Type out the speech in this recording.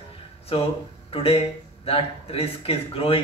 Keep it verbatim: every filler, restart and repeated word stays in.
So today that risk is growing.